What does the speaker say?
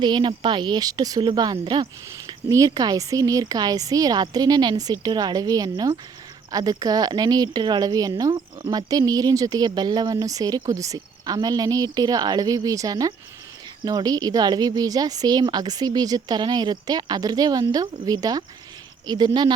ಏನಪ್ಪ ಎಷ್ಟು ಸುಲಭ ಅಂದ್ರೆ, ನೀರು ಕಾಯಿಸಿ ರಾತ್ರಿನೇ ನೆನೆಸಿಟ್ಟಿರೋ ಅಳವಿಯನ್ನು, ಅದಕ್ಕೆ ನೆನೆ ಇಟ್ಟಿರೋ ಅಳವಿಯನ್ನು ಮತ್ತು ನೀರಿನ ಜೊತೆಗೆ ಬೆಲ್ಲವನ್ನು ಸೇರಿ ಕುದಿಸಿ, ಆಮೇಲೆ ನೆನೆ ಇಟ್ಟಿರೋ ಅಳವಿ ಬೀಜನ ನೋಡಿ, ಇದು ಅಳವಿ ಬೀಜ ಸೇಮ್ ಅಗಸಿ ಬೀಜದ ಥರನೇ ಇರುತ್ತೆ, ಅದರದ್ದೇ ಒಂದು ವಿಧ. ಇದನ್ನು.